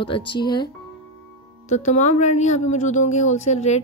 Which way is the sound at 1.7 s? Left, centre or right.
Left.